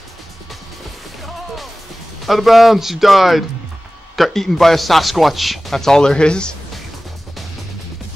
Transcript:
Out of bounds, you died. Got eaten by a Sasquatch. That's all there is.